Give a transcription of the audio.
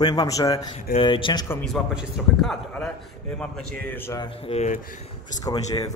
Powiem Wam, że ciężko mi złapać jest trochę kadr, ale mam nadzieję, że wszystko będzie.